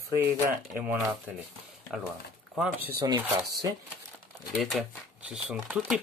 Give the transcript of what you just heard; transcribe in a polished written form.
Frega e buonanotte lì. Allora, qua ci sono i passi, vedete? Ci sono tutti i